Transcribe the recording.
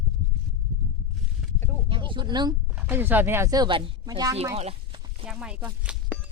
กระดูก ยังอีกชุดหนึ่ง เขาจะซอยไปเอาเสื้อบัดนี้ มาย่างใหม่ ย่างใหม่ก่อน